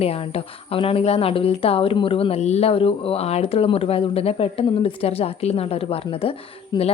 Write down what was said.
ആണ് കേട്ടോ. അവനാണെങ്കിൽ ആ നടുവിലത്തെ ആ ഒരു മുറിവ് നല്ല ഒരു ആഴത്തിലുള്ള മുറിവായതുകൊണ്ട് തന്നെ പെട്ടെന്നൊന്നും ഡിസ്ചാർജ് ആക്കില്ലെന്നാണ് അവർ പറഞ്ഞത്. ഇന്നലെ.